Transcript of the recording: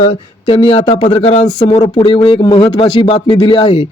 त्यांनी आता पत्रकारांसमोर पुढे येऊन एक महत्त्वाची बातमी दिली आहे.